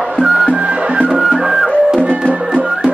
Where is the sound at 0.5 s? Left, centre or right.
Right.